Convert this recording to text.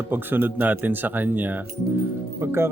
Pagsunod natin sa Kanya, pagka.